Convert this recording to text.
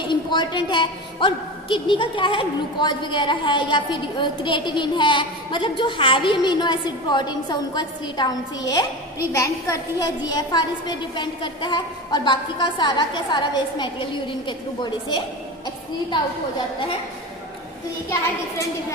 Important है। और kidney का क्या है, ग्लूकोज वगैरह है या फिर क्रिएटिनिन है, मतलब जो heavy amino acid proteins है उनको एक्सक्रीट आउट से ये प्रिवेंट करती है। GFR इस पर डिपेंड करता है और बाकी का सारा waste material urine के थ्रू बॉडी से एक्सक्रीट आउट हो जाता है। तो ये क्या है, डिफरेंट।